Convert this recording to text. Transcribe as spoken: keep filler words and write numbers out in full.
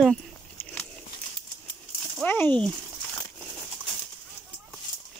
Why?